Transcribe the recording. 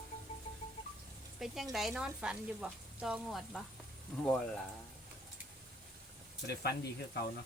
เป็นจังไดนอนฝันอยู่บ่ต่องวดบ่ บ่ล่ะ บ่ได้ฝันดีคือเก่าเนาะ